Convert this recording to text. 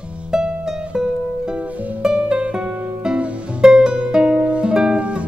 (no speech)